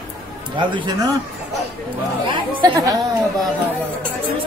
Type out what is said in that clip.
ভাল হৈছে ন? বাহ বাহ বাহ।